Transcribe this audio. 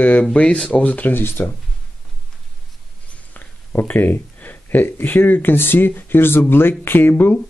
Base of the transistor. Okay, here you can see, here's the black cable.